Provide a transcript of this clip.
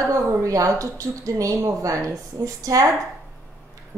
Of Rialto took the name of Venice. Instead,